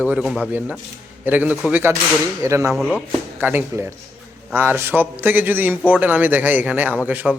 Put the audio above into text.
ওইরকম ভাবিয়েন না, এটা কিন্তু খুবই কার্যকরী। এটার নাম হলো কাটিং প্লেয়ার। আর সব থেকে যদি ইম্পর্টেন্ট আমি দেখাই, এখানে আমাকে সব।